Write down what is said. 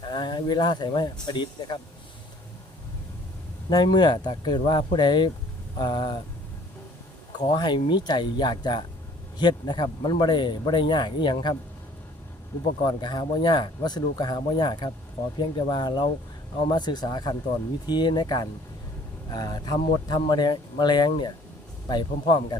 หาเวลาใส่มาประดิษฐ์นะครับ ในเมื่อถ้าเกิดว่าผู้ใด ขอให้มีใจอยากจะเฮ็ดนะครับ มันบ่ได้ยากอีหยังครับ อุปกรณ์ก็หาบ่ยาก วัสดุก็หาบ่ยากครับ ขอเพียงแต่ว่าเราเอามาศึกษาขั้นตอนวิธีในการ ทำมดทำแมลงเนี่ย ไปพร้อมๆกัน